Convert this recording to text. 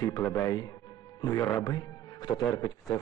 Плебеї, ну і раби, хто терпить все.